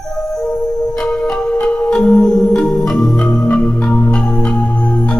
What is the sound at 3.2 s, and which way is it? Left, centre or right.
Music, left.